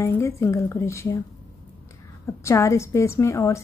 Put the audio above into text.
बनाएंगे single crochet. अब 4 space में और।